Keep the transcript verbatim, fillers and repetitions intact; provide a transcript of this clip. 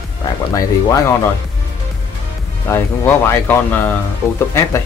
Bạn bạn này thì quá ngon rồi. Đây cũng có vài con uh, u ét đây.